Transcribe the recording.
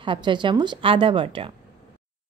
Half চা চামচ আদা বাটা।